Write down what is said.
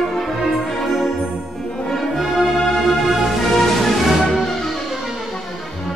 (no speech)